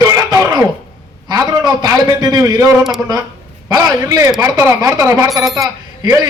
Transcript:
ಉಳ್ಳಂತವ್ರು ನಾವು. ಆದ್ರೂ ನಾವು ತಾಳ್ಮೆಂದಿದೀವಿ. ಹಿರಿಯವರು ನಮ್ಮನ್ನ ಬಹಳ ಇರ್ಲಿ, ಮಾಡ್ತಾರ ಮಾಡ್ತಾರ ಮಾಡ್ತಾರ ಅಂತ ಹೇಳಿ.